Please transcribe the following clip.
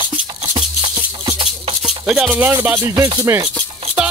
They got to learn about these instruments.